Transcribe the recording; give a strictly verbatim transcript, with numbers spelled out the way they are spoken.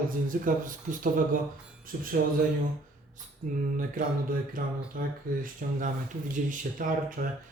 Z języka spustowego przy przechodzeniu z mm, ekranu do ekranu, tak, y, ściągamy. Tu widzieliście tarczę.